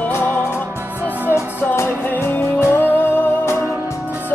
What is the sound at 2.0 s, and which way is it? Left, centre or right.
Music, left.